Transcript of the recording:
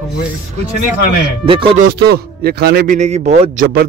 कुछ नहीं खाने। देखो दोस्तों, ये खाने पीने की बहुत जबरदस्त।